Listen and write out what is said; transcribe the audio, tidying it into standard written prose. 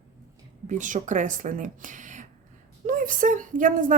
Більш окреслений. Ну і все. Я не знаю.